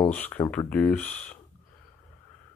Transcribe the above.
Can produce.